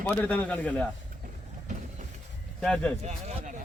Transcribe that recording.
போட்டு தானே கணக்கு இல்லையா? சரி சரி சரி.